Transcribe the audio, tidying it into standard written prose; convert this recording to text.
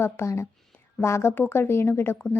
ചുവപ്പാണ്. വാകപ്പൂക്കൾ വീണുകിടക്കുന്ന.